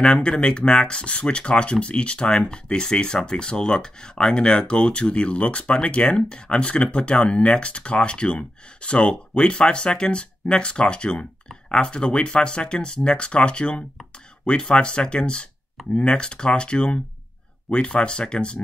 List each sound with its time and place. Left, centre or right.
0.0 s speech: centre